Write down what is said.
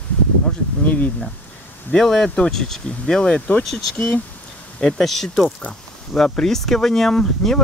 Может, не видно. Белые точечки. Белые точечки — это щитовка. Опрыскиванием не